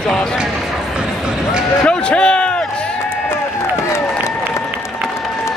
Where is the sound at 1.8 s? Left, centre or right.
Centre.